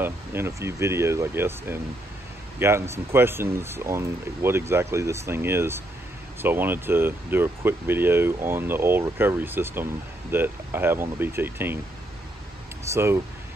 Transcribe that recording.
In a few videos, I guess, and gotten some questions on what exactly this thing is. So I wanted to do a quick video on the oil recovery system that I have on the Beech 18. So